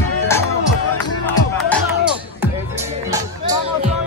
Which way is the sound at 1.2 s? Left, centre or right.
Centre.